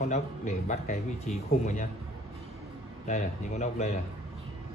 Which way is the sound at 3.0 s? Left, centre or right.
Left.